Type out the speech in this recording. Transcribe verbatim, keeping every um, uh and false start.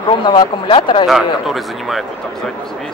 Огромного аккумулятора. и... Да, который занимает вот там задний весь.